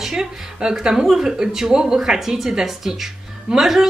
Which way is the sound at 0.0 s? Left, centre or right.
Centre.